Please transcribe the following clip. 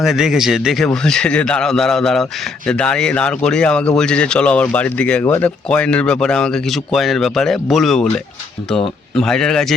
দেখেছে, দেখে বলছে যে দাঁড়াও দাঁড়াও দাঁড়াও, দাঁড় করিয়ে আমাকে বলছে যে চলো আবার বাড়ির দিকে একবার, কয়েনের ব্যাপারে আমাকে কিছু কয়েনের ব্যাপারে বলবে বলে। তো ভাইটার কাছে।